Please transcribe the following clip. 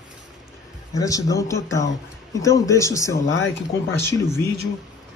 Gratidão total. Então deixe o seu like, compartilhe o vídeo.